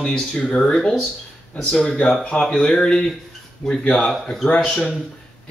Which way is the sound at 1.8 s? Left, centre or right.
Centre.